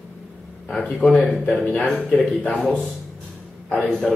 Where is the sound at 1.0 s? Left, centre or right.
Centre.